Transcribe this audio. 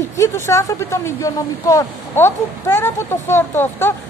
Δικοί τους άνθρωποι των υγειονομικών, όπου πέρα από το φόρτο αυτό.